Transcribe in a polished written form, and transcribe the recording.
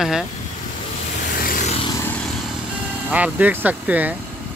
हैं, आप देख सकते हैं।